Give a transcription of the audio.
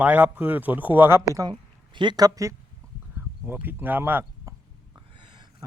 ไม้ครับคือสวนครัวครับมีทั้งพริกครับพริก หัวพริกงามมาก